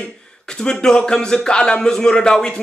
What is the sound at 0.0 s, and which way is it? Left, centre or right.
Speech, centre.